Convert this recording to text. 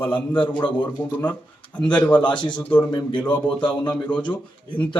వాళ్ళందరూ కూడా కోరుకుంటున్నారు. అందరి వాళ్ళ ఆశీస్సులతో మేము గెలవబోతా ఉన్నాం. ఈరోజు ఎంత.